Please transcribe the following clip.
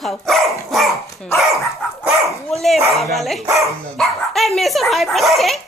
খাও। বলে বাবালে, এই মেসো ভয় পাচ্ছে।